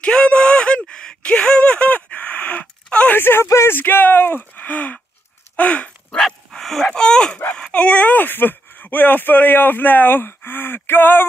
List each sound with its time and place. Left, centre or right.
0.0 s a sound: centre
3.2 s speech: left
3.7 s speech: left
6.1 s speech: centre; by 11.2 s left